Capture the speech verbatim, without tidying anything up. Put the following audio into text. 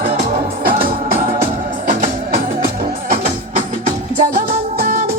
జగమంతా.